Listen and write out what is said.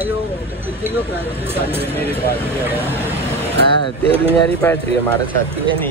हाँ, तेरी न्यारी बैठ रही है, हमारा छाती है नहीं।